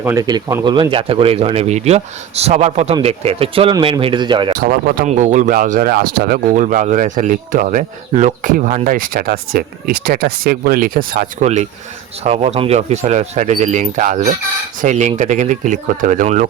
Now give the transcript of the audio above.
আইকনটা click on করবেন, যাতে করে এই ধরনের ভিডিও সবার প্রথম দেখতে। তো চলুন মেন ভিডিওতে যাওয়া যাক। সবার প্রথম গুগল ব্রাউজারে আসতে হবে। গুগল ব্রাউজারে এসে লিখতে হবে Lakshmi Bhandar status check. Status check বলে লিখে সার্চ করলেই সর্বপ্রথম যে অফিসিয়াল ওয়েবসাইটে যে লিঙ্কটা আসবে, সেই লিঙ্কটাতে কিন্তু ক্লিক করতে হবে। দেখুন,।